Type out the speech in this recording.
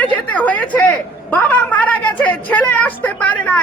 যেতে হয়েছে, বাবা মারা গেছে, ছেলে আসতে পারে না।